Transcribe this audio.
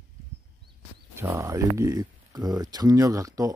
자, 여기 그 정려각도.